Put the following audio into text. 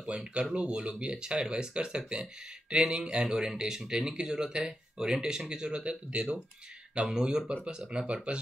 Appoint कर लो, वो लोग भी अच्छा एडवाइस कर सकते हैं। Training and orientation, training की जरूरत है, ओरिएंटेशन की जरूरत है तो दे दो। Now know your purpose, अपना पर्पस।